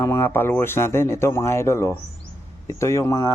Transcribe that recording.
Mga followers natin. Ito mga idol, oh. Ito yung mga